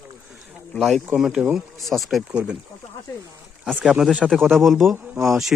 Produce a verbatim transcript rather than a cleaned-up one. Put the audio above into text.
Like, comment এবং subscribe করবেন। আজকে আপনাদের সাথে কথা বলবো।